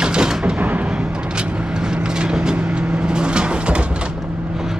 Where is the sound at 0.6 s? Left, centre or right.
Right.